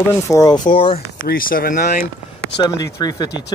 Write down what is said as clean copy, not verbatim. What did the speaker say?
404-379-7352.